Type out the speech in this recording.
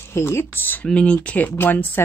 Kate, mini kit 1.